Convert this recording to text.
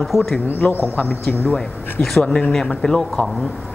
พูดถึงโลกของความเป็นจริงด้วย อีกส่วนหนึ่งเนี่ยมันเป็นโลกของ